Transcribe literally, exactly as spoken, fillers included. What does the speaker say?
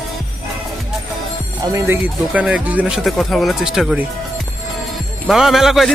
আমি দেখি দোকানে এক দুজনের সাথে কথা বলার চেষ্টা করি। মামা, মেলা কয়দিন?